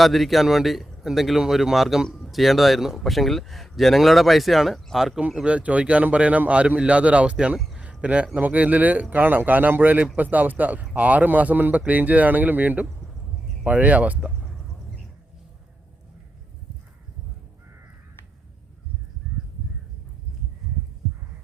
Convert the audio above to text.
അതിരിക്കാൻ വേണ്ടി എന്തെങ്കിലും ഒരു മാർഗം ചെയ്യേണ്ടതായിരുന്നു. പക്ഷെങ്കിൽ ജനങ്ങളുടെ പൈസയാണ്, ആർക്കും ഇവിടെ ചോദിക്കാനും പറയാനും ആരും ഇല്ലാത്തൊരവസ്ഥയാണ്. പിന്നെ നമുക്ക് ഇതിൽ കാണാം കാനാമ്പുഴയിൽ ഇപ്പോഴത്തെ അവസ്ഥ. 6 മാസം മുൻപ് ക്ലീൻ ചെയ്താണെങ്കിലും വീണ്ടും പഴയ അവസ്ഥ.